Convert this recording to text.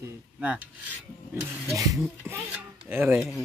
Na. Ere.